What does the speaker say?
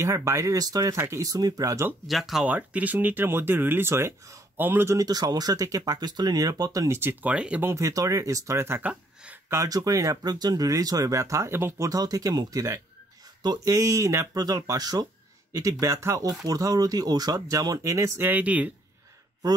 ইহার বাইরের স্তরে থাকে ইসোমিপ্রাজল, যা খাওয়ার 30 মিনিটের মধ্যে রিলিজ হয়ে অম্লজনিত সমস্যা থেকে পাকস্থলীর নিরাপত্তা নিশ্চিত করে এবং ভেতরের স্তরে থাকা কার্যকরী ন্যাপ্রোক্সেন রিলিজ হয়ে ব্যথা এবং প্রদাহ থেকে মুক্তি দেয়। তো এই ন্যাপ্রোজল 500 এটি ব্যথা ও প্রদাহরোধী ঔষধ, যেমন NSAIDর।